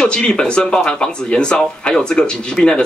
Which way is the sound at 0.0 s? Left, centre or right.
Centre.